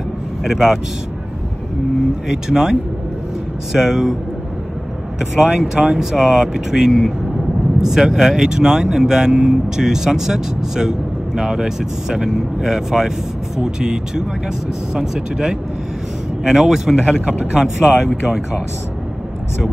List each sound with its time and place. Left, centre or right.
0.4 s speech: centre
2.2 s speech: centre
5.3 s speech: centre